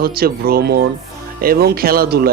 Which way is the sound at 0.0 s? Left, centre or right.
Right.